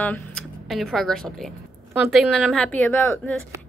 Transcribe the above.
A new progress update. One thing that I'm happy about this